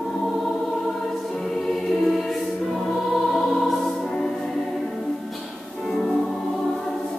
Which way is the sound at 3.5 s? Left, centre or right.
Centre.